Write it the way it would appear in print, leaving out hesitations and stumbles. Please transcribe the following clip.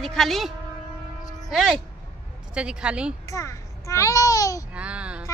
जी खाली, ए चाचा जी खाली। हाँ।